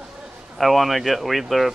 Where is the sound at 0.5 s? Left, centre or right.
Centre.